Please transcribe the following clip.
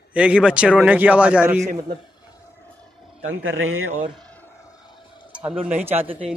एक ही बच्चे रोने की आवाज़ आ रही है। मतलब तंग कर रहे हैं और हम लोग नहीं चाहते थे।